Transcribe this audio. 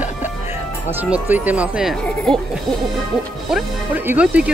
足もついてません。お、お、お、お、お、あれあれ、意外といける。